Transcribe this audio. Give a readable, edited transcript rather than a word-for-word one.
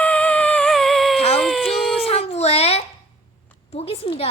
다음 주 3부에 보겠습니다.